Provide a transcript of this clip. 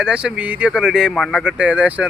ഏകദേശം വീതിയൊക്കെ റെഡിയായി, മണ്ണൊക്കെ ഇട്ട് ഏകദേശം.